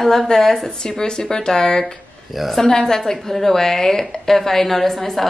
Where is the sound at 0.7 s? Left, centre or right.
Left.